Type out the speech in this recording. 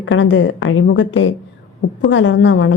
നിൽക്കണത് അഴിമുഖത്തെ ഉപ്പ് കലർന്ന മണൽ.